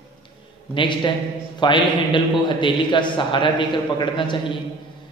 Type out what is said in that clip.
Next है, file handle को हथेली का सहारा देकर पकड़ना चाहिए।